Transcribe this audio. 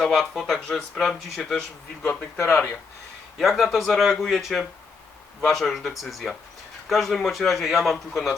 Łatwo, także sprawdzi się też w wilgotnych terrariach. Jak na to zareagujecie? Wasza już decyzja. W każdym bądź razie ja mam tylko na